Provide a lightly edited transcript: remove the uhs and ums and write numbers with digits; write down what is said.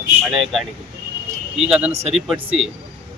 ಮಳೆ ಗಾಳಿಗೆ. ಈಗ ಅದನ್ನು ಸರಿಪಡಿಸಿ.